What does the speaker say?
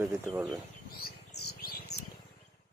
দিতে পারবেন।